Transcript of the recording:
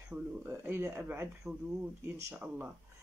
إلى أبعد حدود إن شاء الله.